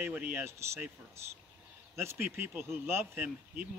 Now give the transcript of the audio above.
What he has to say for us. Let's be people who love him even.